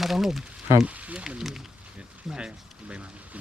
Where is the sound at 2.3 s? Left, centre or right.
Right.